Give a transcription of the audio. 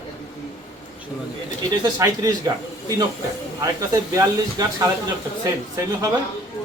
এটা হচ্ছে 37 গাঁট 3 অক্টেভ, আরেকটা আছে 42 গাঁট 3.5 অক্টেভ, সেমই হবে।